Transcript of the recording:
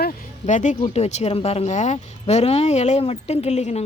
விதைக்கு விட்டு வச்சுக்கிறேன் பாருங்கள். வெறும் இலையை மட்டும் கிள்ளிக்கணும்.